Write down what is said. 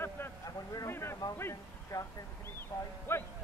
And when we were up in the mountain, John said we can eat 5.